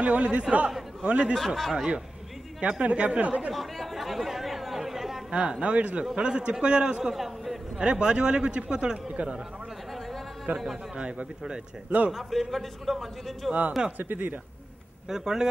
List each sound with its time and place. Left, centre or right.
0.0 s a man's voice: right
1.3 s a man's voice: centre
2.8 s speech: right
3.5 s chatter: centre
5.3 s a man's voice: right
7.1 s a man's voice: centre
7.8 s a man's voice: right
10.4 s a man's voice: centre
11.0 s a man's voice: right
12.1 s a man's voice: centre
13.5 s speech: right
15.0 s speech: centre